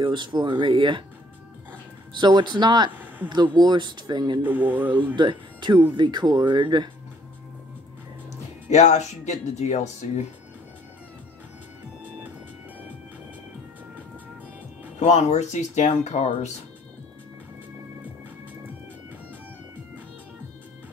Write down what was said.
For me. So it's not the worst thing in the world to record. Yeah, I should get the DLC. Come on, where's these damn cars?